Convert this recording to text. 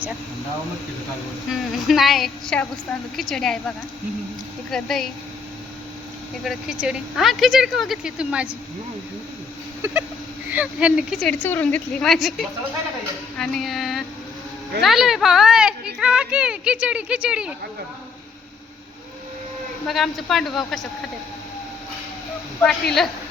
डाव मटकीचं कालवण. नाही, शाबूस तांदूळ खिचडी आहे बघा. इकडं दही, इकडं खिचडी. हा, खिचडी केव्हा घेतली तुम्ही माझी? ह्यांनी खिचडी चोरून घेतली माझी. आणि झालं भाऊ, ही खावा की खिचडी खिचडी. बघा आमचं पांडुभाऊ कशात खात्यात पाटील.